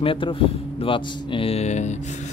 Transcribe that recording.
Метров, 20.